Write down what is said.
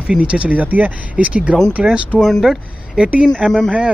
नीचे चली जाती है। इसकी ग्राउंड क्लियरेंस 218 mm है।